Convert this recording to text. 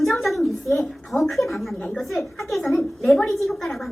부정적인 뉴스에 더 크게 반응합니다. 이것을 학계에서는 레버리지 효과라고 합니다.